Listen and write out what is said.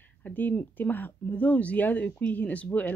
Haddii timaha madow ziyaado ay ku yihiin, isbuuci.